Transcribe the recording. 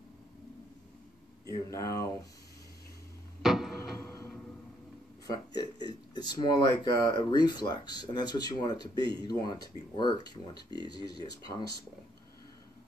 You're now, it's more like a reflex, and that's what you want it to be. You want it to be work. You want it to be as easy as possible.